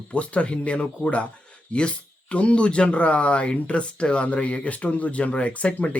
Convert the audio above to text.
Poster ಹಿಂದೆನೂ ಕೂಡ ಎಷ್ಟೊಂದು ಜನರ ಇಂಟ್ರೆಸ್ಟ್, ಅಂದರೆ ಎಷ್ಟೊಂದು ಜನರ ಎಕ್ಸೈಟ್ಮೆಂಟ್.